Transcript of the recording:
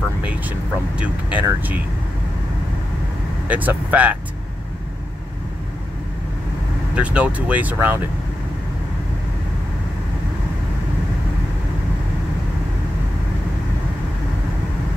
Information from Duke Energy. It's a fact. There's no two ways around it.